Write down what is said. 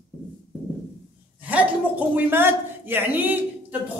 هاد المقومات يعني تدخل.